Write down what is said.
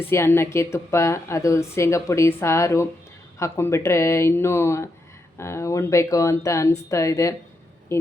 ಬಿಸಿ ಅನ್ನಕ್ಕೆ ತುಪ್ಪ, ಅದು ಶೇಂಗಾ ಪುಡಿ ಸಾರು ಹಾಕ್ಕೊಂಡ್ಬಿಟ್ರೆ ಇನ್ನೂ ಉಣ್ಬೇಕು ಅಂತ ಅನ್ನಿಸ್ತಾ ಇದೆ.